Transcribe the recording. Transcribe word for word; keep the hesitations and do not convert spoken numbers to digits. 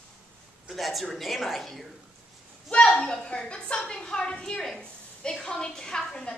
For that's your name, I hear. Well, you have heard, but something hard of hearing. They call me Catherine.